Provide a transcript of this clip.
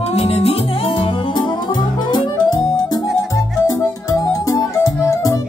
Vine, vine!